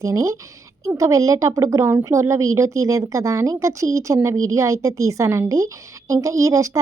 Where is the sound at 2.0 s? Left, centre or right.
Right.